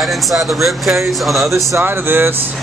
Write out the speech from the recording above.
Right inside the rib cage, on the other side of this,